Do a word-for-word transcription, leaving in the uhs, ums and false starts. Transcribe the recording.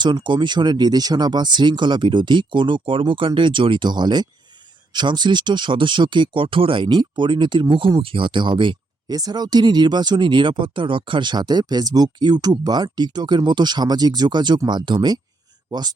কমিশনের নির্দেশনা বা শৃঙ্খলা বিরোধী কোনো কর্মকাণ্ডে জড়িত হলে সংশ্লিষ্ট সদস্যকে কঠোর আইনি পরিণতির মুখোমুখি হতে হবে। এছাড়াও তিনি নির্বাচনী নিরাপত্তা রক্ষার সাথে ফেসবুক, ইউটিউব বা টিকটকের মতো সামাজিক যোগাযোগ মাধ্যমে।